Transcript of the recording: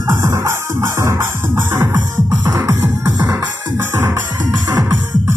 (no speech)